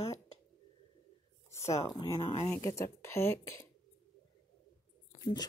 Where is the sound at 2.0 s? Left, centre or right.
Centre.